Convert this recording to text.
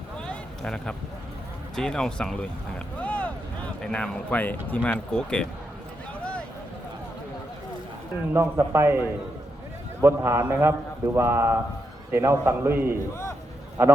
ได้แล้วครับ จีนเอาสั่งลุยนะครับ ในนามของไฟทีมงานโกแก่ น้องสไป บนฐานนะครับ หรือว่าเจเนาสังลุย